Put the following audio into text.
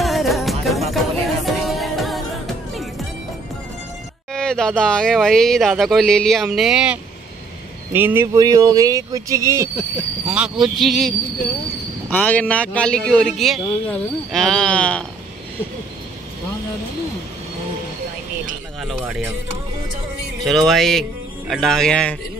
दादा आ गए भाई, दादा को ले लिया हमने। नींद भी पूरी हो गई कुछ की। हाँ कुछ की आगे नाक काली की हो रही है। हाँ लगा लो गाड़ी अब। चलो भाई अड्डा आ गया है।